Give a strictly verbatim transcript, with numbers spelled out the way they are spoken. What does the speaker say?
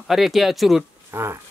अरे क्या चुरुट। हाँ।